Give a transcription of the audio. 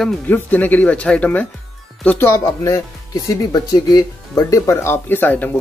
Gift देने के लिए अच्छा आइटम है। दोस्तों आप अपने किसी भी बच्चे के बर्थडे पर आप इस आइटम को।